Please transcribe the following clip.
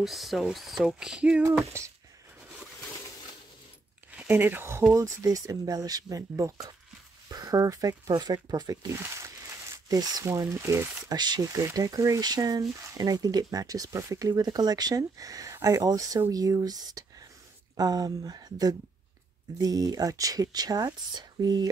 So, so cute. And it holds this embellishment book perfect, perfect, perfectly. This one is a shaker decoration, and I think it matches perfectly with the collection. I also used the Chit Chats. We